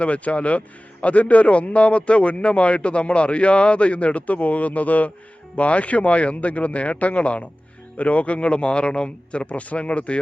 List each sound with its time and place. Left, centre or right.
0.0 s a man's voice: left